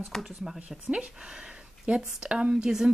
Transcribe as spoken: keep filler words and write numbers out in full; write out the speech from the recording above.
Gut, das mache ich jetzt nicht. Jetzt, ähm, die sind